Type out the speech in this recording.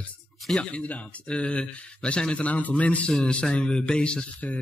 Ja, inderdaad. Wij zijn met een aantal mensen zijn we bezig.